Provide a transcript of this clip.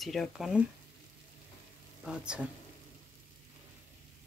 Իրականում բաց է։